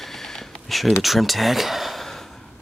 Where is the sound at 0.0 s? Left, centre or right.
Centre.